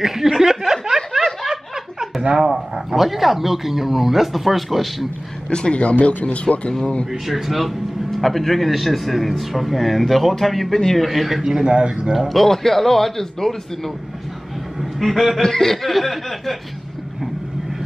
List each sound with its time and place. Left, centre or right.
0.0 s chuckle: centre
1.1 s snicker: centre
2.3 s speech: centre
5.5 s speech: left
6.5 s speech: centre
8.1 s speech: centre
10.7 s a man's voice: centre
11.1 s speech: centre
11.4 s speech: right
12.3 s a man's voice: centre
15.0 s speech: centre
15.4 s speech: centre